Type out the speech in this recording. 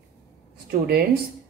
Students,